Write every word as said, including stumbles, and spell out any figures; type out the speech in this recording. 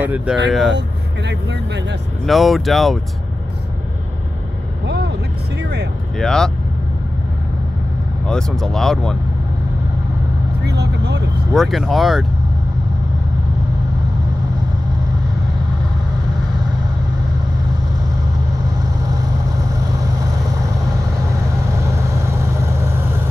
I'm There, yeah. old and I've learned my lessons. No doubt. Oh, look, City Rail. Yeah. Oh, this one's a loud one. Three locomotives. Working hard.